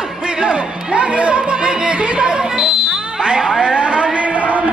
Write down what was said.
วิ่งเร็ววิ่งเร็ววิ่งอีก ไปแล้วครับวิ่งแล้ว